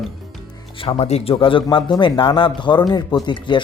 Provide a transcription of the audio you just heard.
সামাজিক যোগাযোগ মাধ্যমে নানা ধরনের প্রতিক্রিয়া।